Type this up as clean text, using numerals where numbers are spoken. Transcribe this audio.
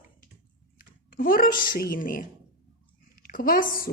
Горошини, квасолі.